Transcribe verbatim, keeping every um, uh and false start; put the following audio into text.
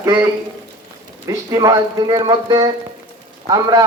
এই বৃষ্টিময় দিনের মধ্যে আমরা।